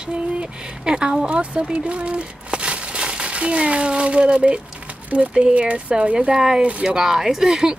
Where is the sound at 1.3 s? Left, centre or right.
Right.